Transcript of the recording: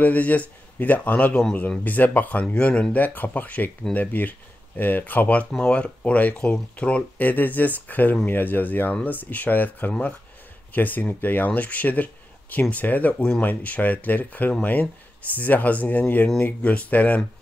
Edeceğiz. Bir de ana domuzun bize bakan yönünde kapak şeklinde bir kabartma var. Orayı kontrol edeceğiz. Kırmayacağız yalnız. İşaret kırmak kesinlikle yanlış bir şeydir. Kimseye de uymayın. İşaretleri kırmayın. Size hazinenin yerini gösteren